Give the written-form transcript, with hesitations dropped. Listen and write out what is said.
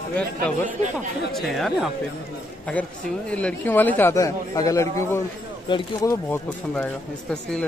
यार कवर भी काफ़ी अच्छे हैं यार यहाँ पे। अगर किसी को, ये लड़कियों वाले ज़्यादा है, अगर लड़कियों को तो बहुत पसंद आएगा, स्पेशली।